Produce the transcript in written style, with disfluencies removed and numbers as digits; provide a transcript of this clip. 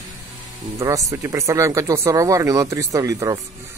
Здравствуйте, представляем котел сыроварню на 300 литров.